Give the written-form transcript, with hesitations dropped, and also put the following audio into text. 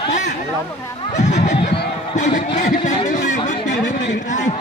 Ba. Trần Thị Mai bắt Trần Thị Mai.